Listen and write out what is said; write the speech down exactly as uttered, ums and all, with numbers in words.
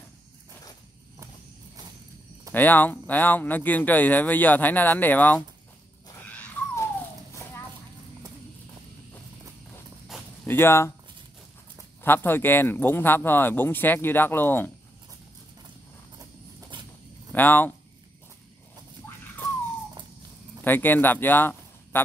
Thấy không? Thấy không? Nó kiên trì thì bây giờ thấy nó đánh đẹp không? Được chưa? Thấp thôi Ken, bún thấp thôi, bún sát dưới đất luôn. Thấy không? Thấy Ken tập chưa?